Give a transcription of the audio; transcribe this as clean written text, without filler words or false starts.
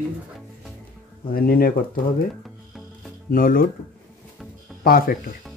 আমাদের নির্ণয় করতে হবে no load power factor.